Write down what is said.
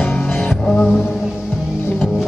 At all.